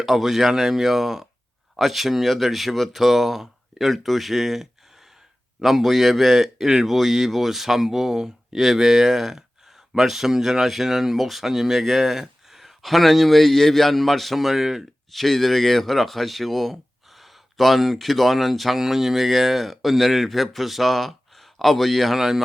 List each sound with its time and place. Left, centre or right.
0.0 s speech: centre
15.1 s speech: centre